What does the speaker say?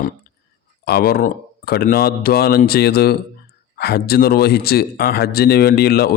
അവർ കഠിനാധ്വാനം ചെയ്ത് ഹജ്ജ് നിർവഹിച്ച് ആ ഹജ്ജിന് വേണ്ടിയുള്ള.